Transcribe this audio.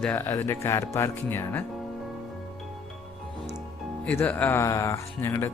ഇത് അതിന്റെ car parking ആണ്. ഇത് ഞങ്ങളുടെ.